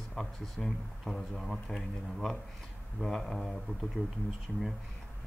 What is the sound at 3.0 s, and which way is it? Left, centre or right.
Speech, centre.